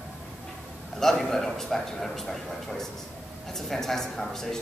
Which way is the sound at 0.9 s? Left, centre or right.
Centre.